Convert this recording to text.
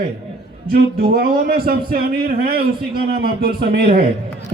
जो दुआओं में सबसे अमीर है उसी का नाम अब्दुल समीर है।